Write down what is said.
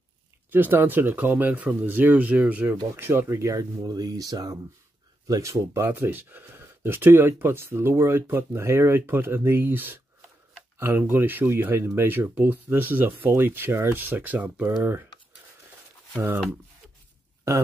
Just answering a comment from the 000 Buckshot regarding one of these FlexVolt batteries. There's two outputs, the lower output and the higher output in these, and I'm going to show you how to measure both. This is a fully charged 6 ampere, and